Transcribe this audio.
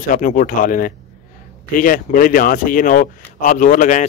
आपने ऊपर उठा लेना है, ठीक है। बड़े ध्यान से, ये ना हो आप ज़ोर लगाएं।